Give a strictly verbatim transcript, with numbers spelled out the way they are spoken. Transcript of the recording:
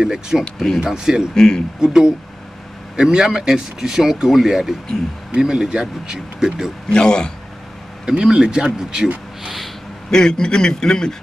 Élection présidentielle Mm. kudo emiame institution ke wo lea ɖe, mi me le dza ɖu dzi gbeɖe o. Nyawa. Mi me le dza ɖu dzi o. Ne mi ne mi ne mi.